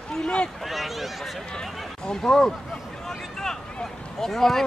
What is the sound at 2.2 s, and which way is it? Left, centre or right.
Speech, centre.